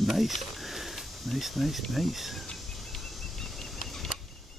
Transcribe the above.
Nice. Nice, nice, nice.